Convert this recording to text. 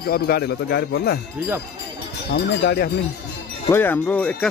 अरू गाडीहरूलाई त गाह्रो पर्ला। रिजर्भ। आउने गाडी आफ्नै। ल यो हाम्रो।